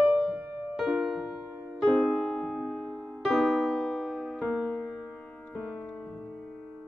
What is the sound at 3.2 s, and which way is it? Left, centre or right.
Electric piano, centre.